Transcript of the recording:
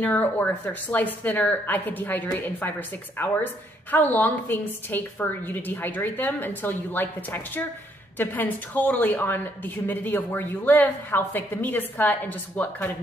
Or if they're sliced thinner, I could dehydrate in 5 or 6 hours. How long things take for you to dehydrate them until you like the texture depends totally on the humidity of where you live, how thick the meat is cut, and just what cut of